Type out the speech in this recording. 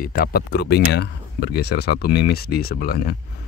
Dapat groupingnya, bergeser satu mimis di sebelahnya.